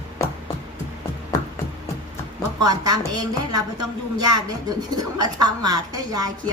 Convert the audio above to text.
เมื่อก่อนตำเองเด้เราไม่ต้องยุ่งยากเด้เดี๋ยวนี้ต้องมาทำหมากให้ยายเคี้ยว